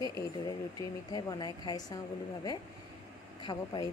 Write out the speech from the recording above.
এইদৰে ৰুটিৰ মিঠাই বনাই খাই চাওঁ বুলি ভাবে, খাব পাৰিব।